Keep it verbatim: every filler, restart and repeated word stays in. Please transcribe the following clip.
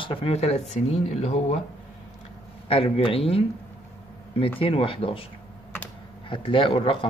في المية وثلاث سنين اللي هو أربعين ميتين وحداشر. هتلاقوا الرقم.